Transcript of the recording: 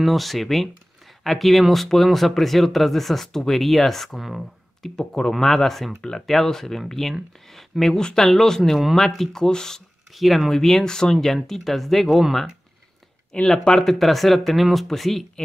No se ve. Aquí vemos, podemos apreciar otras de esas tuberías como tipo cromadas en plateado, se ven bien. Me gustan los neumáticos, giran muy bien, son llantitas de goma. En la parte trasera tenemos, pues sí,